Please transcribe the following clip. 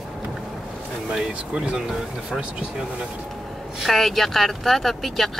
And my school is in the forest just here on the left. Kayak Jakarta, tapi Jakarta.